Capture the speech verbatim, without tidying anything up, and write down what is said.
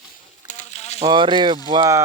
अरे बा।